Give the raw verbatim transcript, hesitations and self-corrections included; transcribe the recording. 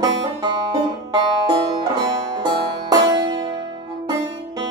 (no speech)